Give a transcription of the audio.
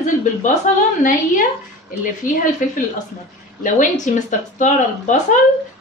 بالبصله النية اللي فيها الفلفل الأسمر. لو انتي مستكتره البصل.